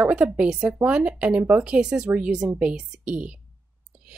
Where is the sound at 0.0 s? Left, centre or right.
Centre.